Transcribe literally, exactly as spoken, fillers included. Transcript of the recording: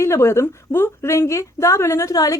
Ile boyadım. Bu rengi daha böyle nötr hale.